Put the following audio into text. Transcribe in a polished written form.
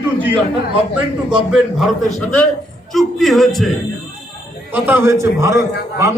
G অর্থাৎ government to government ভারতের সাথে চুক্তি হয়েছে, কথা হয়েছে। ভারত।